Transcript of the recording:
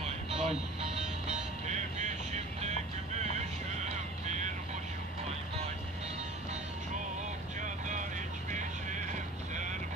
Tamam. Emişim de gümüşüm bir hoşum vay vay. Çokça da içmişim.